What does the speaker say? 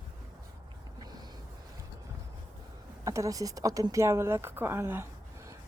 A teraz jest otępiały lekko, ale